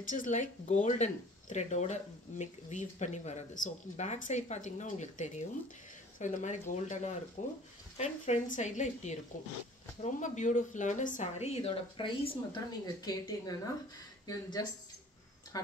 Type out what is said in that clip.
Which is like golden த்ரெட்டோட we've பண்ணி வர்றது. So back side பார்த்தீங்கன்னா உங்களுக்கு தெரியும். ஸோ இந்த மாதிரி கோல்டனாக இருக்கும். அண்ட் ஃப்ரண்ட் சைடில் இப்படி இருக்கும். ரொம்ப பியூட்டிஃபுல்லான சாரீ. இதோட ப்ரைஸ் மாத்திரம் நீங்கள் கேட்டிங்கன்னா you just.